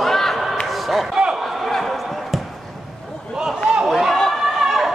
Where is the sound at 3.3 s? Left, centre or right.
Centre.